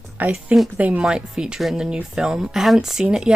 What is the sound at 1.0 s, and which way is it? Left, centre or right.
Speech, centre.